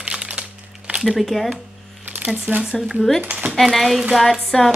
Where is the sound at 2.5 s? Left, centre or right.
Right.